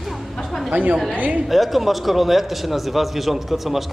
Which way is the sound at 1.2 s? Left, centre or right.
Right.